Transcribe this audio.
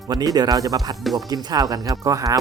วันนี้เดี๋ยวเราจะมาผัดบวบกินข้าวกันครับ ก็หา